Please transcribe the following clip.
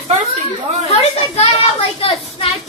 Perfect gun. How does that guy have like a sniper?